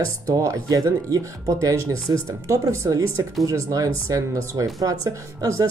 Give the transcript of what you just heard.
101 i potężny system. To profesjonaliści, którzy znają się na swojej pracy, a ze